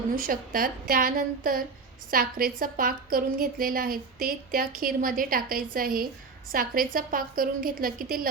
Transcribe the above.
बनवू शकतात. त्यानंतर साखरेचा पाक करून घेतलेला आहे, ते त्या खीरमध्ये टाकायचं आहे. साखरेचा पाक करून घेतला की ते.